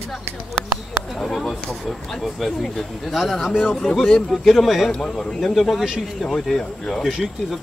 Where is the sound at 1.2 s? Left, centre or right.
Centre.